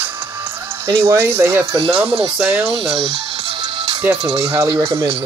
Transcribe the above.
Anyway, they have phenomenal sound. I would definitely highly recommend